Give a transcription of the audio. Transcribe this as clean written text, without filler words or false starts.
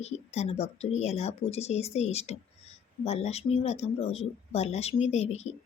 తన భక్తులు ఎలా పూజ చేస్తే ఇష్టం? వరలక్ష్మి వ్రతం రోజు వరలక్ష్మీదేవికి.